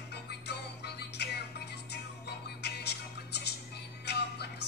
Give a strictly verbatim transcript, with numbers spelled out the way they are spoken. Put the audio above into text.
But we don't really care, we just do what we wish. Competition eating up like a